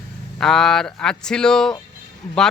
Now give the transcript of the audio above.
আর আজ ছিল।